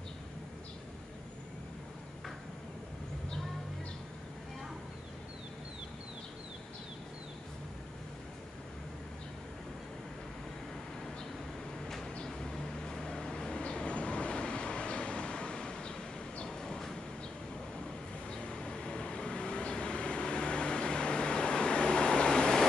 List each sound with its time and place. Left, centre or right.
12.3 s vehicle: centre
16.4 s a sound: centre
18.3 s vehicle: centre